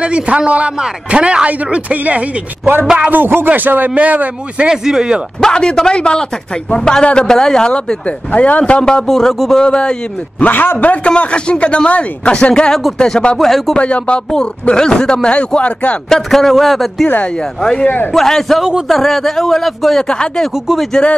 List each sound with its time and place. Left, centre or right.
0.0 s a man's voice: right
3.1 s speech: right
4.6 s speech: centre
5.4 s speech: centre
8.3 s speech: left
10.4 s a man's voice: left
11.1 s speech: left
13.4 s speech: centre
13.7 s speech: left
16.1 s a man's voice: centre
17.6 s a man's voice: centre
20.0 s speech: centre